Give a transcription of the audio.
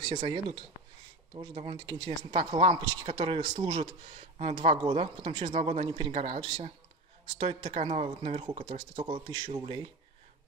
Все заедут. Тоже довольно-таки интересно. Так, лампочки, которые служат 2 года. Потом через 2 года они перегорают все. Стоит такая она вот наверху, которая стоит около 1000 рублей.